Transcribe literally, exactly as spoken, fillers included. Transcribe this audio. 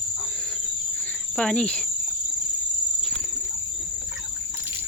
पाणी.